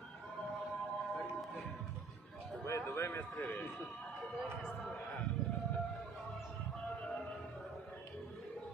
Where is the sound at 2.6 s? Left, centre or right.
Left.